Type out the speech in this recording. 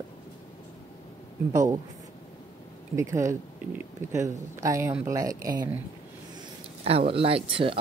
Both, because I am black and I would like to